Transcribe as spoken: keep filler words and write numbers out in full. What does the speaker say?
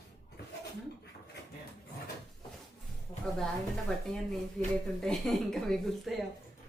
ఒక బ్యాగ్ నిండా పట్టియని నేను ఫీల్ అవుతుంటే ఇంకా మిగులుతాయా?